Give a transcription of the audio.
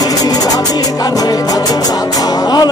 Viva mi carreta de plata.